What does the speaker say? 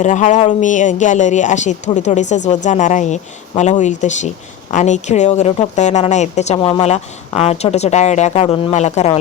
तर हळूहळू मी गॅलरी अशी थोडी थोडी सजवत जाणार आहे, मला होईल तशी. आणि खिळे वगैरे ठोकता येणार नाहीत, त्याच्यामुळं मला छोट्या छोट्या आयडिया काढून मला करावं.